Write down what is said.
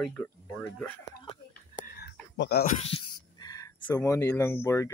Burger. Makaon. So mo ni ilang burger.